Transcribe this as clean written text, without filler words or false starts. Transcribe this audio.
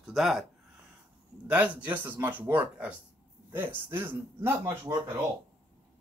To that. That's just as much work as this. This is not much work at all.